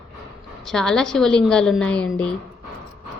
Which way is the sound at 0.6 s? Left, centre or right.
Centre.